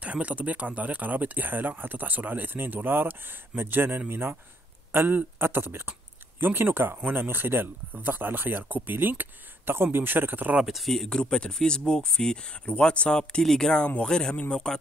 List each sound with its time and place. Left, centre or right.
0.0 s speech: right
10.6 s speech: centre
11.1 s speech: centre
13.2 s speech: centre